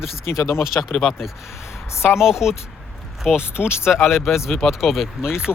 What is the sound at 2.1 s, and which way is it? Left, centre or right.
Speech, centre.